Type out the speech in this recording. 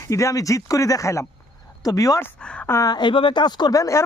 এটা আমি জিত করে দেখাইলাম। তো ভিউয়ার্স, এইভাবে কাজ করবেন। এর।